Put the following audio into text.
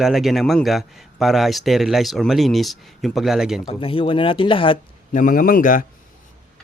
Lalagyan ng mangga para sterilize or malinis yung paglalagyan ko. Pag nahiwa na natin lahat ng mga mangga,